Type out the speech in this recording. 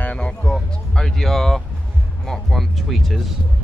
And I've got ODR Mark 1 tweeters.